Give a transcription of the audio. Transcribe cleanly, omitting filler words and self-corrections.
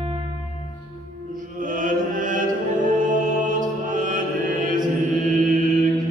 Je n'ai d'autre désir.